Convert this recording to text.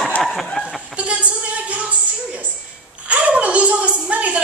But then suddenly I get all serious. I don't want to lose all this money that